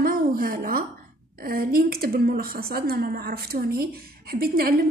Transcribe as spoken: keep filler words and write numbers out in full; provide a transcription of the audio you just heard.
وهالة اللي نكتب الملخصات، normalement عرفتوني. حبيت نعلم.